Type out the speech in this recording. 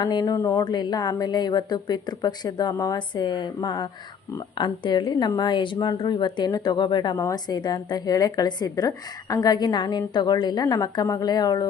ನಾನೇನು ನೋಡಲಿಲ್ಲ. ಆಮೇಲೆ ಇವತ್ತು ಪಿತೃಪಕ್ಷದ ಅಮಾವಾಸ್ಯೆ ಅಂಥೇಳಿ ನಮ್ಮ ಯಜಮಾನ್ರು ಇವತ್ತೇನು ತೊಗೋಬೇಡ, ಅಮಾವಾಸ್ಯೆ ಇದೆ ಅಂತ ಹೇಳೇ ಕಳಿಸಿದ್ರು. ಹಂಗಾಗಿ ನಾನೇನು ತೊಗೊಳ್ಳಿಲ್ಲ. ನಮ್ಮ ಅಕ್ಕ ಮಗಳೇ ಅವಳು.